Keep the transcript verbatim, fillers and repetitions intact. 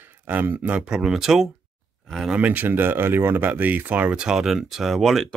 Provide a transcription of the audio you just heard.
Um, no problem at all. And I mentioned uh, earlier on about the fire retardant uh, wallet.